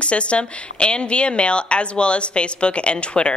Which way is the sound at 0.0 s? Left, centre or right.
Left.